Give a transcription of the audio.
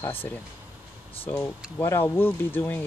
Pass it in. So what I will be doing